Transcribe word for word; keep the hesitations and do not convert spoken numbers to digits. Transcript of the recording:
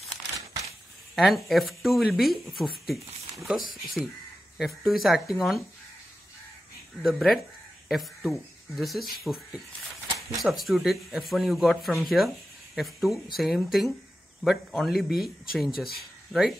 And F two will be fifty, because see, F two is acting on the breadth F two, this is fifty. You substitute it, F one you got from here, F two same thing, but only B changes, right?